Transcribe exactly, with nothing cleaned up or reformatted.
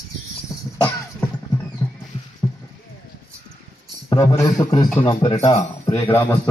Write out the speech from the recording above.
ప్రభు యేసుక్రీస్తు నామం పేరిట ప్రియ గ్రామస్తులు.